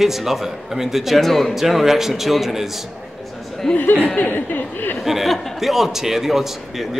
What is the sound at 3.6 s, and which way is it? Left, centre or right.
Speech, centre.